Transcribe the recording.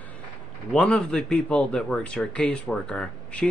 One of the people that works her caseworker, she